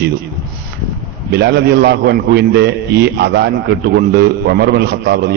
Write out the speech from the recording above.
ചെയ്തു. ബിലാൽ റളിയല്ലാഹു അൻഹുവിന്റെ ഈ അദാൻ കേട്ടുകൊണ്ട് ഉമർ ബിൻ ഖത്താബ്.